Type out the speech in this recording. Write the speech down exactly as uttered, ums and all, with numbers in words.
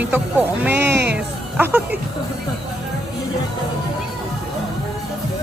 Comes. Ay.